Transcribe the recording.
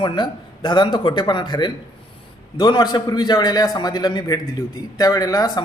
म्हणणं धादांत खोटेपणा ठरेल. 2 वर्षापूर्वी ज्या वेळेला या समाधीला मी भेट दिली होती त्यावेळेला.